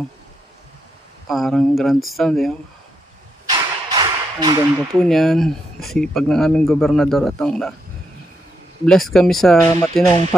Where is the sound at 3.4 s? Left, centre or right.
Centre.